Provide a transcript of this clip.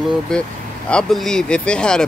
A little bit. I believe if it had a